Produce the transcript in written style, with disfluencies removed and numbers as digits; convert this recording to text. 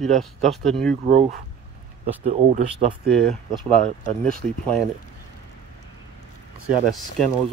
See, that's the new growth. That's the older stuff there. That's what I initially planted. See how that skin was